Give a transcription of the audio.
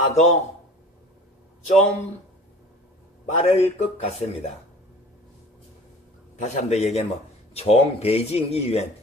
좀 빠를 것 같습니다. 다시 한번 얘기하면 从北京医院。